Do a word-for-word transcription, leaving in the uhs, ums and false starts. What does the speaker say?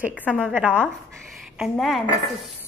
Take some of it off. And then this is